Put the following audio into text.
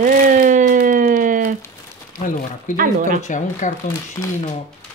Allora, qui dentro c'è un cartoncino.